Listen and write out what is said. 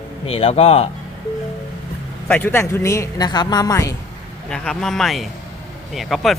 นี่แล้วก็ ใส่ชุดแต่งชุดนี้นะครับ มาใหม่ นะครับ มาใหม่ เนี่ยก็เปิด